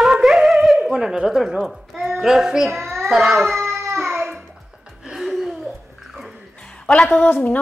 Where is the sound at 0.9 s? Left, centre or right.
Centre.